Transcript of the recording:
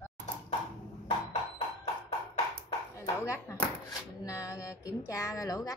Đây, lỗ gách nè, mình kiểm tra lỗ gách.